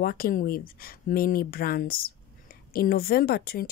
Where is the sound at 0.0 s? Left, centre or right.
Left.